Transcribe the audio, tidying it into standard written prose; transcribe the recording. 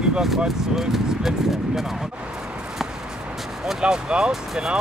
Über Kreuz zurück, Split Step, genau. Und lauf raus, genau.